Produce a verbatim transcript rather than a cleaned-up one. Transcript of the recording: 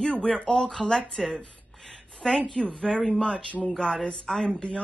You, we're all collective. Thank you very much, Moon Goddess. I am beyond.